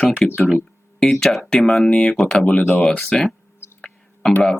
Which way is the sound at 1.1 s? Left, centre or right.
Centre.